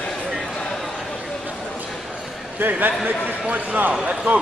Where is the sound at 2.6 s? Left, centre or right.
Right.